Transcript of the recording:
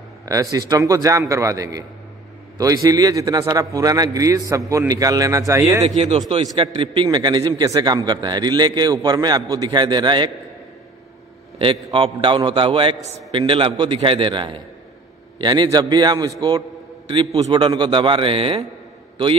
System को जाम करवा देंगे। तो इसीलिए जितना सारा पुराना ग्रीस सबको निकाल लेना चाहिए। देखिए दोस्तों, इसका ट्रिपिंग मैकेनिज्म कैसे काम करता है। रिले के ऊपर में आपको दिखाई दे रहा है एक अप डाउन होता हुआ एक स्पिंडल आपको दिखाई दे रहा है। यानी जब भी हम इसको trip push button को दबा रहे हैं तो ये